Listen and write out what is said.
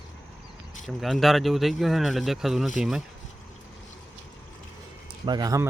કેમ કે અંધારા જેવું થઈ ગયું છે ને એટલે દેખાતું નથી એમાં. બાકી સામે.